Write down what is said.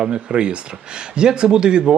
Реєстрах. Як це буде відбуватися?